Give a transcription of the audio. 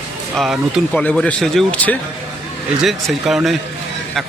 নতুন কলেবরে সেজে উঠছে, এই যে সেই কারণে।